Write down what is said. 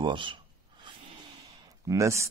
Var.